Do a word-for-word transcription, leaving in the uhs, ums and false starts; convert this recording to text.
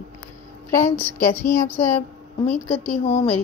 Friends, कैसी हैं आप सब? उम्मीद करती हूँ मेरी।